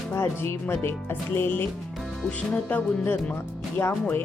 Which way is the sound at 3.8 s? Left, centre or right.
Left.